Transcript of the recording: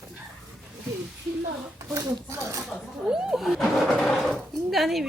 인간의.